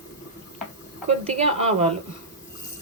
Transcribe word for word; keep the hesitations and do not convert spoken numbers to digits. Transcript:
కొద్దిగా ఆవాలు.